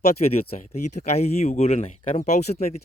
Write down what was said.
पाचव्या दिवसचा आहे. तर इथं काहीही उगवलं नाही, कारण पाऊसच नाही.